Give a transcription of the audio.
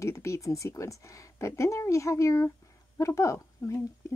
Do the beads in sequence. But then there you have your little bow. I mean,